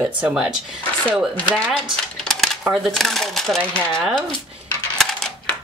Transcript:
It so much. So that are the tumbleds that I have.